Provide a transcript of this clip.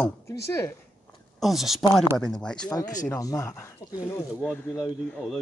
Can you see it? Oh, there's a spider web in the way. It's focusing on that. Why did we loading? Oh,